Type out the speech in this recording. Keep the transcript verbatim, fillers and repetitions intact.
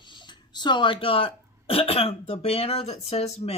So I got the banner that says